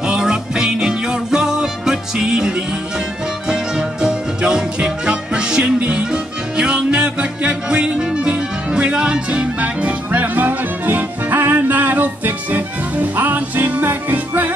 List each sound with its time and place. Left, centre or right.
0.0 s music: centre; by 14.5 s right